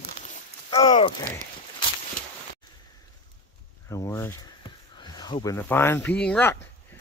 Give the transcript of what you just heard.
Okay. And we're hoping to find Peeing Rock.